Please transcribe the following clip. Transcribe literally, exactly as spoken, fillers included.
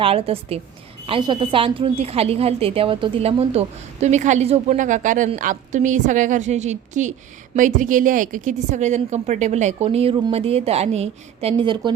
टाळत असते आणि स्वतःचं अंथरूण ती खाली घालते. तेव्हा तो तिला म्हणतो, तुम्ही खाली झोपू नका, कारण आप तुम्ही सगळ्या घरच्यांशी इतकी मैत्री केली आहे की किती सगळेजण कम्फर्टेबल आहे. कोणीही रूममध्ये येतं आणि त्यांनी जर कोणी.